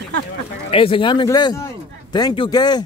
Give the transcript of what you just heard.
Enseñame inglés. Thank you, ¿qué?